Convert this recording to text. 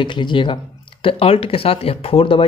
देख लीजिएगा। तो अल्ट के साथ F4 दबाइए।